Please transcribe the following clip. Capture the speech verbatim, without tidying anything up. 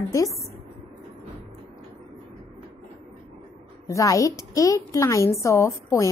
This. Write eight lines of poem.